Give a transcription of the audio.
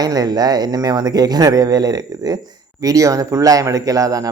இல்லை, இன்னுமே வந்து கேட்க நிறைய வேலை இருக்குது. வீடியோ வந்து ஃபுல்லாக எடுக்கல தானே.